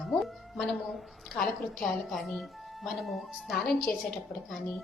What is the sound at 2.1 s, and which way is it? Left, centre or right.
Speech, centre.